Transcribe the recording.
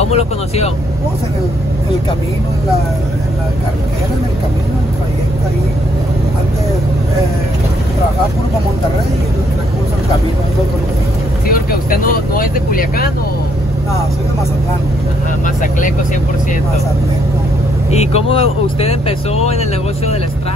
¿Cómo lo conoció? Pues en el camino, en la carretera, en el camino, en el trayecto ahí. Antes trabajaba puro para Monterrey y en el transcurso del camino ahí lo conocí. Sí, porque usted no es de Culiacán o... No, soy de Mazatlán. Ajá, mazatleco 100%. Mazatleco. ¿Y cómo usted empezó en el negocio del